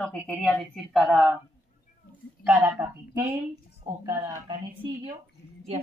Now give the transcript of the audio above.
Lo que quería decir cada capitel o cada canecillo.